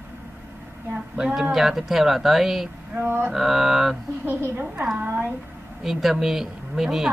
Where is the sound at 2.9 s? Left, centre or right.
Right.